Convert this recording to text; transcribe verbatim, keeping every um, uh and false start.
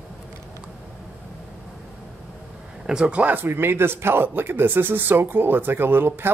And so class, we've made this pellet. Look at this. This is so cool. It's like a little pellet.